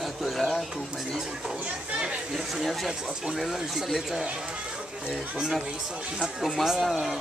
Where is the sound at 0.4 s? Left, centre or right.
Centre.